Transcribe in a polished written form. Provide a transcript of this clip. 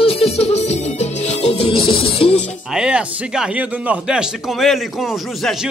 Aí é a cigarrinha do Nordeste com ele, com o José Gil.